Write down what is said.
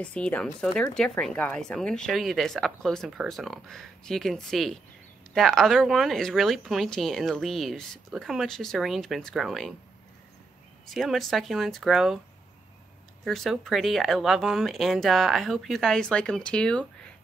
Sedum. So they're different, guys. I'm going to show you this up close and personal so you can see. That other one is really pointy in the leaves. Look how much this arrangement's growing. See how much succulents grow? They're so pretty. I love them, and I hope you guys like them too.